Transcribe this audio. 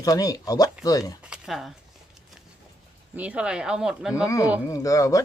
เท่านี้เอาเบิดเลยนี่ ค่ะ มีเท่าไหร่เอาหมดมันบ่ปู เดี๋ยวเอาเบิด